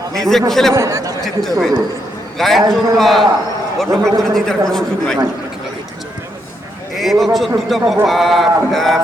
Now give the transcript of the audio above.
নিজে খেলে জিততে হবে, গায়ের জোর বা গন্ডগোল করে জেতার কোনো সুযোগ নাই। এই বছর দুটো।